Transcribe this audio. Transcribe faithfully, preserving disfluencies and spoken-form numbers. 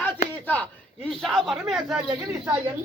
ஈசா ஈசா பரமேசா ஜெகதீசா.